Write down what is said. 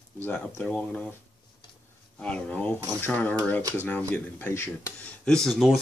Was that up there long enough? I don't know. I'm trying to hurry up because now I'm getting impatient. This is North.